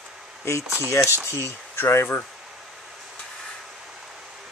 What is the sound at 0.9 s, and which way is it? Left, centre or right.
Speech, left.